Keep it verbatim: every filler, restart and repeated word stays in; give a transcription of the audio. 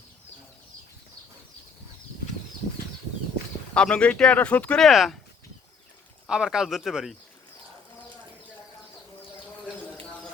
আপনাকে এই টাকাটা শোধ করে আবার কাজ ধরতে পারি।